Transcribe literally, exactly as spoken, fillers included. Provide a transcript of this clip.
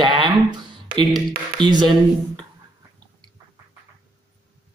Dam. It is an.